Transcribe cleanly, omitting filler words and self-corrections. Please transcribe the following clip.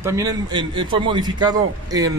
También fue modificado el